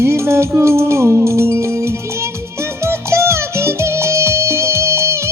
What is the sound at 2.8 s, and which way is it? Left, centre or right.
Music, right.